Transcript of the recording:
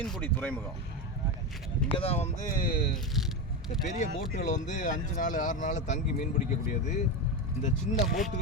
மீன்பிடி துறைமுகம். இங்கே தான் வந்து இந்த பெரிய போட்டுகள் வந்து 5 நாள் 6 நாள் தங்கி மீன் பிடிக்கக்கூடியது. இந்த சின்ன போட்டுகள்.